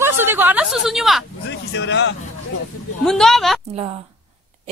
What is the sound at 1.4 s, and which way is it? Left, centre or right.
Speech, left.